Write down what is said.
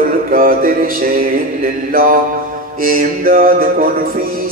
القادر شیء للہ، امداد کن فی۔